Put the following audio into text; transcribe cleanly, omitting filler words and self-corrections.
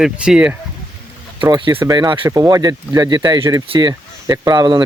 Жеребці трохи себе інакше поводять. Для дітей жеребці, як правило, на